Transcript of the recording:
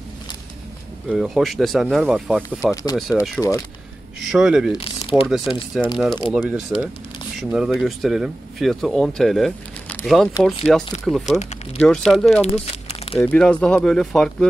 Hoş desenler var farklı farklı. Mesela şu var. Şöyle bir spor desen isteyenler olabilirse şunları da gösterelim. Fiyatı 10 TL. Runforce yastık kılıfı. Görselde yalnız biraz daha böyle farklı.